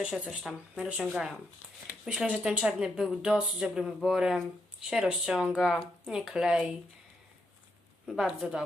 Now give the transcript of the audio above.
Się coś tam rozciągają. Myślę, że ten czarny był dosyć dobrym wyborem. Się rozciąga, nie klei. Bardzo dobry.